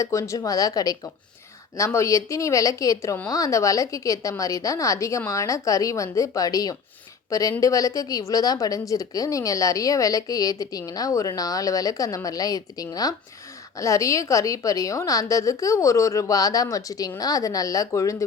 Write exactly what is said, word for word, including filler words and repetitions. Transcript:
கொஞ்சமாக தான் கிடைக்கும். நம்ம எத்தனை விளக்கு ஏற்றுறோமோ அந்த விளக்குக்கு ஏற்ற மாதிரி தான் அதிகமான கறி வந்து படியும். இப்போ ரெண்டு விளக்குக்கு இவ்வளோ தான் படிஞ்சிருக்கு. நீங்கள் நிறைய விளக்கு ஏற்றிட்டிங்கன்னா, ஒரு நாலு விளக்கு அந்த மாதிரிலாம் ஏற்றிட்டிங்கன்னா நிறைய கறி படியும். அந்த இதுக்கு ஒரு ஒரு பாதாம் வச்சிட்டிங்கன்னா அது நல்லா கொழுந்து.